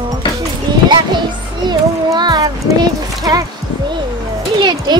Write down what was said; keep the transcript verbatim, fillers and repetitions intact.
En fusée. Il a réussi au moins à voler jusqu'à la fusée. Il était